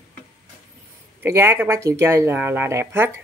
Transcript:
Cái giá các bác chịu chơi là đẹp hết.